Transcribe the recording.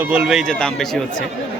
বলবেই যে দাম বেশি হচ্ছে।